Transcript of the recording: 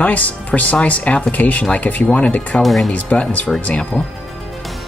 Nice, precise application, like if you wanted to color in these buttons, for example.